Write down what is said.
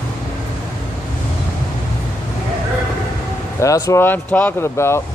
That's what I'm talking about.